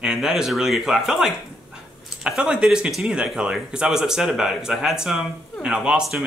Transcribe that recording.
And that is a really good color. I felt like they discontinued that color because I was upset about it because I had some and I lost them.